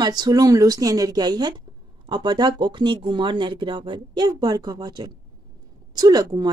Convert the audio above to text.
Ցուլում լուսնի էներգիայի հետ, ապա դա կօգնի գումար ներգրավել և բարգավաճել։ Ցուլը գումարի